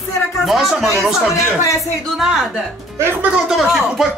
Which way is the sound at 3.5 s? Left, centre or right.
Centre.